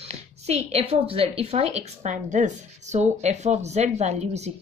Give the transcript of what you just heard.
See, f of z, if I expand this, so f of z value is equal